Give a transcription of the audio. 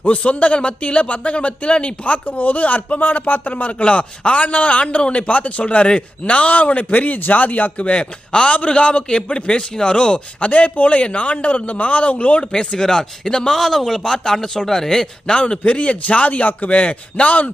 உன் சொந்தங்கள் மத்தியில, பந்தங்கள் மத்தியில நீ பார்க்கும்போது அற்பமான பாத்திரமா இருக்கலாம். ஆனால் ஆண்டவர் உன்னை பார்த்து சொல்றாரு, நான் உன்னை பெரிய ஜாதியாக்குவேன். ஆபிரகாமுக்கு எப்படி பேசினாரோ அதே போல என் ஆண்டவர் இந்த மாதம் உங்களோடு பேசுகிறார். இந்த மாதம் உங்களை பார்த்து ஆண்டவர் சொல்றாரு, நான் உன்னை பெரிய ஜாதியாக்குவேன், நான்.